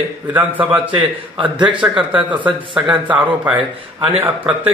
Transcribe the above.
विधानसभाचे अध्यक्ष करतायत असा सगळ्यांचा आरोप आहे आणि प्रत्येक.